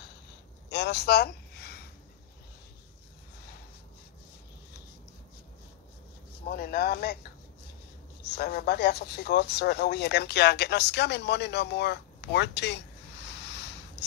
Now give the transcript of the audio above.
You understand? Money now make. So everybody have to figure out certain way. Them can't get no scamming money no more. Poor thing.